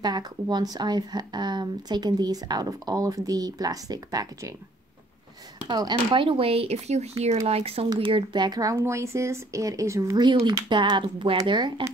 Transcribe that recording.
Back once I've taken these out of all of the plastic packaging. Oh, and by the way, if you hear like some weird background noises, it is really bad weather at